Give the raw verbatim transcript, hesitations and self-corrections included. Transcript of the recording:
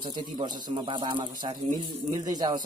त्यति वर्षसम्म बाबा आमाको साथ मिल मिल्दै जाओस्।